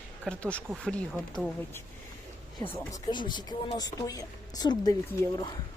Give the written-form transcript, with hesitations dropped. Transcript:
Картошку фрі готовить. Зараз вам скажу, скільки воно стоїть. 49 євро.